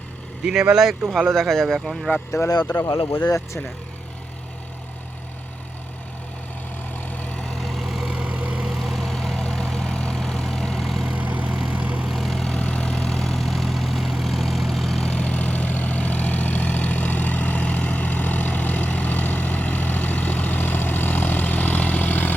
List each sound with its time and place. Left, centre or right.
0.4 s speech: centre
0.8 s speech: centre
2.3 s speech: left
7.6 s vehicle: centre
8.1 s vehicle: centre
8.6 s vehicle: centre
11.2 s vehicle: right
12.0 s vehicle: centre
12.5 s vehicle: centre
15.1 s vehicle: left